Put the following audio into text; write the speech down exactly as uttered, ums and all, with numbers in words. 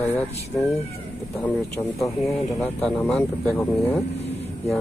Saya di sini kita ambil contohnya adalah tanaman peperomia yang